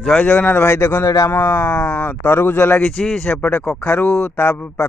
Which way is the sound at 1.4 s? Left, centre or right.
Left.